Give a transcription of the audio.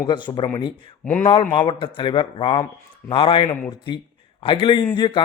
சுப்பிரமணி, முன்னாள் மாவட்ட தலைவர் ராம் நாராயணமூர்த்தி, அகில இந்திய.